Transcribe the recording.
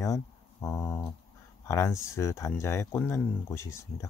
바란스 단자에 꽂는 곳이 있습니다.